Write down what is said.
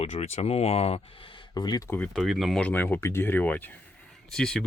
Ну а влітку, відповідно, можна його підігрівати. Ці сідушки.